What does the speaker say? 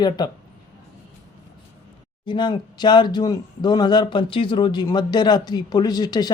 अटक. दिनांक 4 जून 2025 रोजी मध्यरात्री पोलीस स्टेशन.